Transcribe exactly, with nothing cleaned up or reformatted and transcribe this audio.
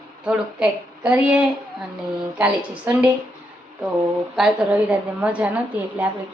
થોડુંક કંઈક કરીએ. અને કાલે છે સન્ડે, તો કાલ તો રવિરાજને મજા નથી, એટલે આપણે.